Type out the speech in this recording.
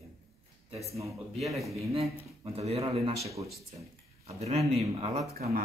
Te smo od bijele gline modelirali naše kućice, a drvenim alatkama.